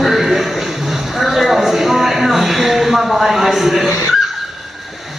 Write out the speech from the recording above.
Earlier I was hot, now I'm cold, my body is.